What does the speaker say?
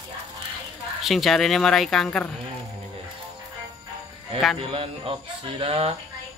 Sing jarene marai kanker. Ini guys. Kan. Etilen oksida.